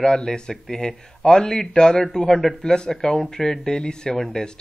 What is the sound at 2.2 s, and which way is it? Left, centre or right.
Speech, centre.